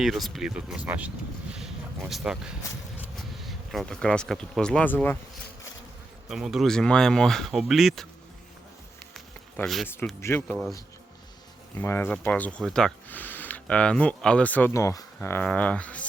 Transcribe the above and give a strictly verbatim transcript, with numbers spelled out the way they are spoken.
Розплід однозначно. Ось так. Правда, краска тут позлазила. Тому, друзі, маємо обліт. Так, десь тут бджілка лазить. У мене за пазухою. Так. Е, ну, але все одно. Е,